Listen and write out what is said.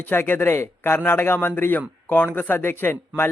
ഷാക്കെതിരെ കർണാടക മന്ത്രിയും കോൺഗ്രസ് അധ്യക്ഷൻ.